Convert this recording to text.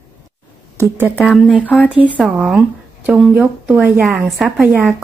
กิจกรรมในข้อที่ 2 จงยกตัวอย่างทรัพยาก